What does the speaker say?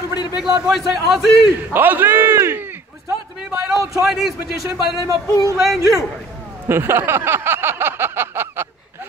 Everybody in a big loud voice say Aussie! Aussie! It was taught to me by an old Chinese magician by the name of Fu Lang Yu.